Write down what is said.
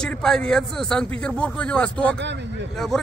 Череповец, Санкт-Петербург, Владивосток.